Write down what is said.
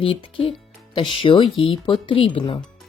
Звідки та що їй потрібно.